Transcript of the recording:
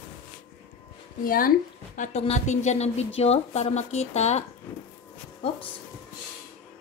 Yan. Patong natin dyan ang video para makita. Oops.